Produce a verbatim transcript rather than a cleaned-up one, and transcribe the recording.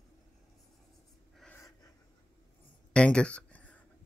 Angus.